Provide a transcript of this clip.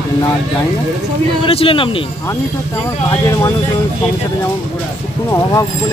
না, জানি না। করেছিলেন আপনি? আমি তো তেমন কাজের মানুষ, এবং সংসারে যেমন কোনো অভাব বলে।